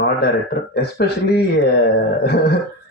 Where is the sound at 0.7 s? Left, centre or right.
Left.